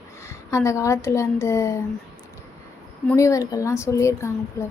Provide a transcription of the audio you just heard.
அந்த காலத்தில் அந்த முனிவர்கள்லாம் சொல்லியிருக்காங்க போல்.